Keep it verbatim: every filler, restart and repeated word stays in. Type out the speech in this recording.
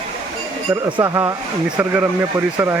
तर असा हा निसर्गरम्य परिसर आहे.